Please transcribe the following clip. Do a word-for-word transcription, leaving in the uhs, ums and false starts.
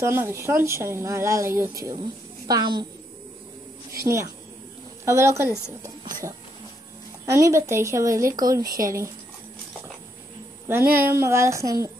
הסרטון הראשון שאני מעלה ליוטיוב. פעם שנייה. אבל לא כזה סרטון אחר. אני בת תשע ולי קוראים שלי. ואני היום מראה לכם.